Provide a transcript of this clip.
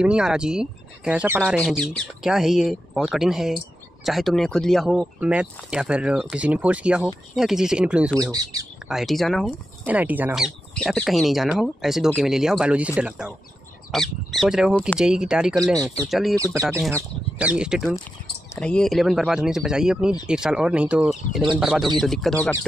नहीं आ रहा जी, कैसा पढ़ा रहे हैं जी, क्या है ये, बहुत कठिन है। चाहे तुमने खुद लिया हो मैथ या फिर किसी ने फोर्स किया हो या किसी से इन्फ्लुएंस हुए हो, आईआईटी जाना हो, एनआईटी जाना हो या फिर कहीं नहीं जाना हो, ऐसे धोखे में ले लिया हो, बायोलॉजी से डर लगता हो। अब सोच रहे हो कि जेईई की तैयारी कर लें, तो चलिए कुछ बताते हैं आपको। चलिए स्टे ट्यून रहिए, 11 बर्बाद होने से बचाइए अपनी एक साल और, नहीं तो 11 बर्बाद होगी तो दिक्कत होगा।